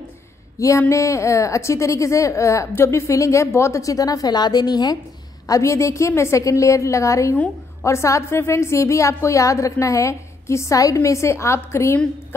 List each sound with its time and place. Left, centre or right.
0.6 s a woman's voice: left
5.5 s a woman's voice: left